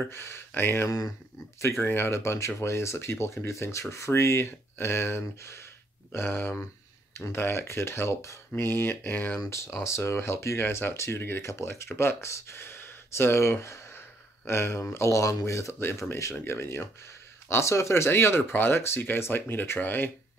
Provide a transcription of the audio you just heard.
I am figuring out a bunch of ways that people can do things for free, and that could help me and also help you guys out too to get a couple extra bucks. So, along with the information I'm giving you. Also, if there's any other products you guys like me to try,